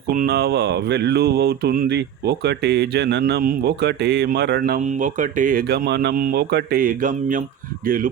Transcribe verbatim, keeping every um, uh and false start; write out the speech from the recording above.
కున్నావా వెల్లువవుతుంది. ఒకటే జననం, ఒకటే మరణం, ఒకటే గమనం, ఒకటే గమ్యం. గెలుపు.